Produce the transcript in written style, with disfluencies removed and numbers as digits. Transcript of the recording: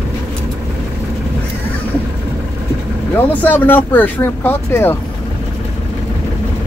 We almost have enough for a shrimp cocktail.